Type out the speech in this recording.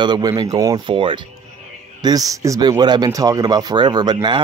Other women going for it. This has been what I've been talking about forever, but now.